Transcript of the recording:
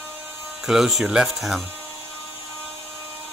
Close your left hand.